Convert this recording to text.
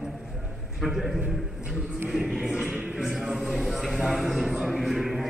But.